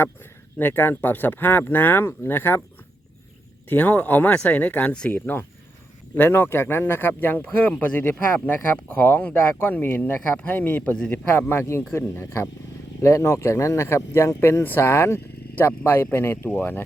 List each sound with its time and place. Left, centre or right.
0.6 s speech: left
3.7 s speech: left